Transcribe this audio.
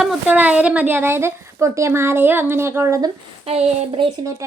മുത്തുകളായാലും മതി. അതായത് പൊട്ടിയ മാലയോ അങ്ങനെയൊക്കെ ഉള്ളതും ബ്രേസ്ലെറ്റ്.